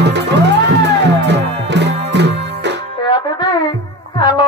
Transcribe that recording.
দিদি। হ্যালো।